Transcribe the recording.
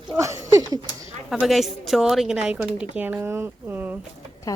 അപ്പോൾ ഗൈസ്, ചോറ് ഇങ്ങനെ ആയിക്കൊണ്ടിരിക്കുകയാണ്.